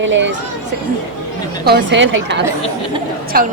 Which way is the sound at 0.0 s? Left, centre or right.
Right.